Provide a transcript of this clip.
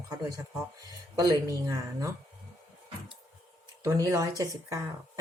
เขาโดยเฉพาะก็เลยมีงาเนาะ ตัวนี้179